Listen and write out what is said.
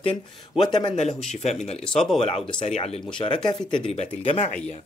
وتمنى له الشفاء من الإصابة والعودة سريعا للمشاركة في التدريبات الجماعية.